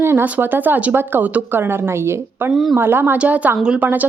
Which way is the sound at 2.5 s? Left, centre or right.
Centre.